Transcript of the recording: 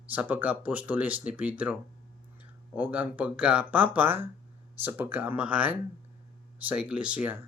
Sa pagka-apostoles ni Pedro. Og ang pagka-papa sa pagkaamahan sa iglesia.